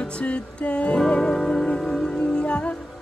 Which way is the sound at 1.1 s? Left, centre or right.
Centre.